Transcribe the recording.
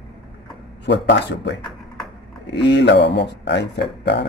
Su espacio, pues. Y la vamos a insertar.